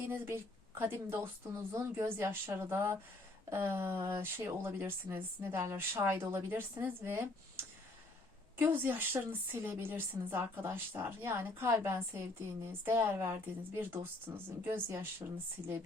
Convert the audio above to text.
Bir kadim dostunuzun gözyaşları da şey olabilirsiniz, ne derler, şahit olabilirsiniz ve gözyaşlarını silebilirsiniz arkadaşlar. Yani kalben sevdiğiniz, değer verdiğiniz bir dostunuzun gözyaşlarını silebilirsiniz.